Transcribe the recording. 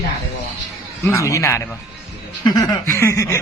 มึงสู้ยีน่าได้ปะ